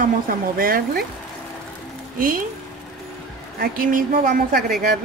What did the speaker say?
Vamos a moverle y aquí mismo vamos a agregar.